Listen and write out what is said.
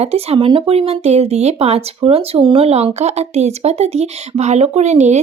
তাতে সামান্য পরিমাণ তেল দিয়ে 5 ফোড়ন শুকনো লঙ্কা আর তেজপাতা দিয়ে ভালো করে নেড়ে।